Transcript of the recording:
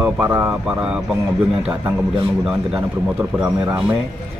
Para pengobyong yang datang kemudian menggunakan kendaraan bermotor beramai-ramai.